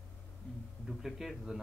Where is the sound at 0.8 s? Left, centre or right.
Centre.